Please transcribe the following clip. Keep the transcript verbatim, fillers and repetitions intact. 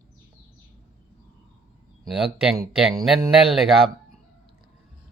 เนื้อแก่งๆแน่น ๆ เลยครับ